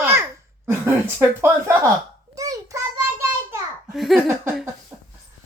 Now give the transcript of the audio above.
널 체포한다.